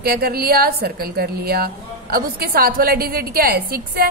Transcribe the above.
क्या कर लिया, सर्कल कर लिया। अब उसके साथ वाला डिजिट क्या है, 6 है।